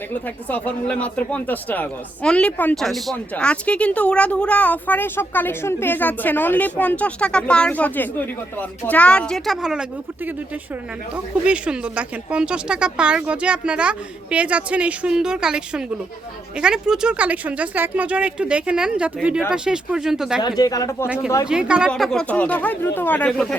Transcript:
এগুলো থাকতেছে অফার মূল্যে মাত্র 50 টাকা গজ। অনলি 50। Only 50। আজকে কিন্তু উড়াধুরা অফারে সব কালেকশন পেয়ে যাচ্ছেন অনলি 50 টাকা পার গজে। তৈরি করতে পারেন। যার যেটা ভালো লাগবে, উপর থেকে দুইটা সরে নেন তো, খুবই সুন্দর। দেখেন 50 টাকা পার গজে আপনারা পেয়ে যাচ্ছেন এই সুন্দর কালেকশনগুলো। এখানে প্রচুর কালেকশন, জাস্ট এক নজরে একটু দেখে নেন যাতে ভিডিওটা শেষ পর্যন্ত দেখেন। যে কালারটা পছন্দ হয়, দেখেন, যে কালারটা খুব দ্রুত order করতে হবে। পছন্দ হয় দ্রুত অর্ডার করবেন।